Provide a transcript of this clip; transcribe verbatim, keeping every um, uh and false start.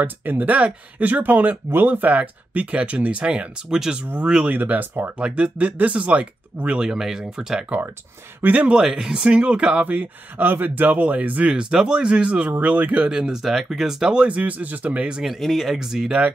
In the deck is your opponent will in fact be catching these hands, which is really the best part. Like th th this is like really amazing for tech cards. We then play a single copy of Double A Zeus. Double A Zeus is really good in this deck because Double A Zeus is just amazing in any X Z deck.